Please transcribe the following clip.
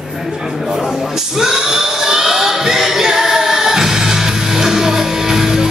Smooth.